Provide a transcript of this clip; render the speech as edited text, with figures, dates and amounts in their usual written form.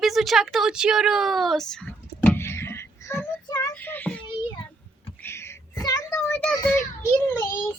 Biz uçakta uçuyoruz. Ben uçağı süreyim. Sen de orada dur, inme.